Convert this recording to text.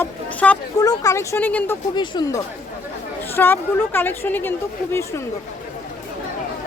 সবগুলো কালেকশনই কিন্তু খুবই সুন্দর, সবগুলো কালেকশনই কিন্তু খুবই সুন্দর।